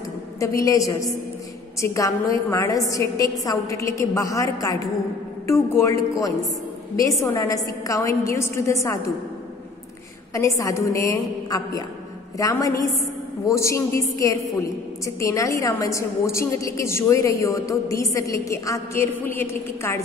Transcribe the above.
The villagers, જે ગામનો એક માણસ છે, ટેક્સ આઉટ એટલે કે બહાર કાઢવું, two gold coins, બે સોનાના સિક્કાઓ, and gives to the sadhu, અને સાધુને આપ્યા. Raman is watching this carefully. જે તેનાલી રામન છે, વોચિંગ એટલે કે જોઈ રહ્યો હતો, ધીસ એટલે કે આ, કેરફુલી એટલે કે કાળજી.